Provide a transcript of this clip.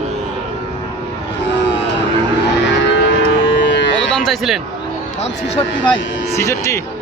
কত দাম চাইছিলেন? দাম 66 ভাই। 66।